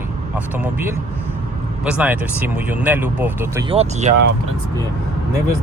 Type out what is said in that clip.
Автомобіль. Ви знаєте всі мою нелюбов до Toyota. Я, в принципі, не визнаю.